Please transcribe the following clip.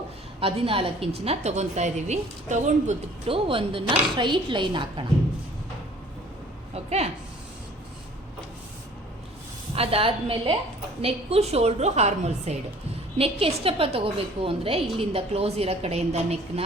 14 ಇಂಚನ್ನ ತೊಗೊತಾ ಇದ್ದೀವಿ. ತೊಗೊಂಡ್ಬಿಟ್ಟು ಒಂದನ್ನು straight line ಹಾಕೋಣ. ಓಕೆ, ಅದಾದಮೇಲೆ ನೆಕ್ಕು, ಶೋಲ್ಡ್ರು, ಆರ್ಮ್ಹೋಲ್ ಸೈಡು. ನೆಕ್ ಎಷ್ಟಪ್ಪ ತೊಗೋಬೇಕು ಅಂದರೆ, ಇಲ್ಲಿಂದ ಕ್ಲೋಸ್ ಇರೋ ಕಡೆಯಿಂದ ನೆಕ್ನ.